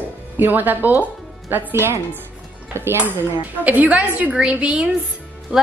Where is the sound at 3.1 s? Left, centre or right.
Right.